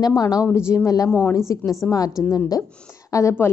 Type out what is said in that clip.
മണവും രുചിയും എല്ലാം മോർണിംഗ് സിക്നെസ് മാറ്റുന്നുണ്ട്. അതേപോലെ.